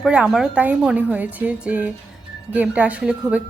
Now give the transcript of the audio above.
পরে আমারও তাই মনে হয়েছে যে গেমটা আসলে খুব।